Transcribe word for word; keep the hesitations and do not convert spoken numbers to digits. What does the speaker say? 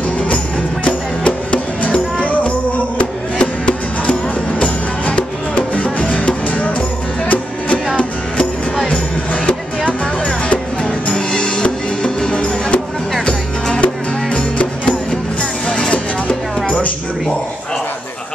Oh. Rush Limbaugh.